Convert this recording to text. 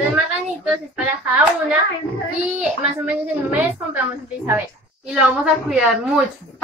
Los marranitos es para cada una y más o menos en un mes compramos el de Isabela. Y lo vamos a cuidar mucho.